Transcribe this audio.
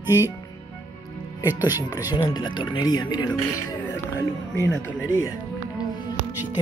Y esto es impresionante, la tornería, miren lo que es con la luz, miren la tornería. Sistema.